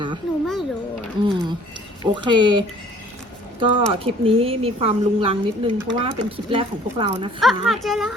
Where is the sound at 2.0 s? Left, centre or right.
Centre.